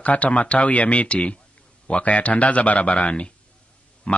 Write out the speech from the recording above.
Kata matawi ya miti wakayatandaza barabarani.